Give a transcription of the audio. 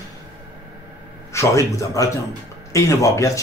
شاهد بودم، براتون عین واقعیت.